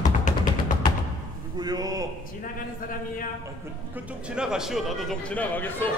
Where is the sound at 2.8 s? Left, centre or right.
Left.